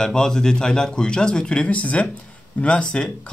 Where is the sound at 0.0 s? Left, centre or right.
Centre.